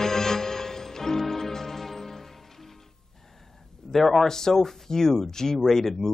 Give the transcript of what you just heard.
There are so few G-rated movies.